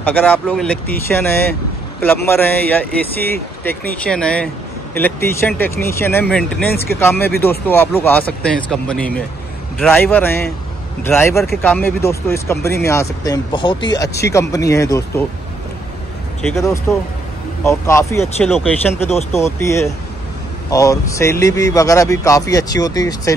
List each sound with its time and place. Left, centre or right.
0.0 s speech: centre
16.5 s speech: centre